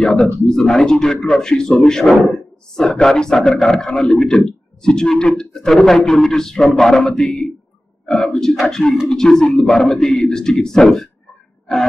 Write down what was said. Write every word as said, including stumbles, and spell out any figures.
Yadav, who is the Managing Director of Sri Someshwar Sahakari Sakhar Karkhana Limited, situated thirty-five kilometers from Baramati, uh, which is actually which is in the Baramati district itself. And